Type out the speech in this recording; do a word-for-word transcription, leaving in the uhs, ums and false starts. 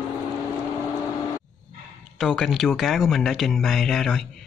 Tô canh chua cá của mình đã trình bày ra rồi.